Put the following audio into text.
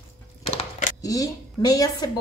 E meia cebola.